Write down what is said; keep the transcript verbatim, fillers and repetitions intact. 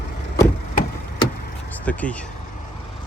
Ось такий.